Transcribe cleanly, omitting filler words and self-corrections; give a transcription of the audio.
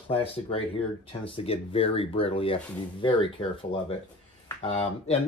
Plastic right here tends to get very brittle. You have to be very careful of it. And